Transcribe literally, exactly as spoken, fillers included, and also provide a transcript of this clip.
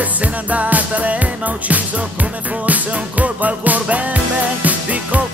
Se n'è andata lei, m'ha ucciso come fosse un colpo al cuore, bang bang, di colpo.